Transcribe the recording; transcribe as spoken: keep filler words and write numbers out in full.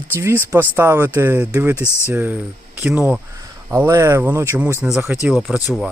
T V поставити, дивитись е, кіно, але воно чомусь не захотіло працювати.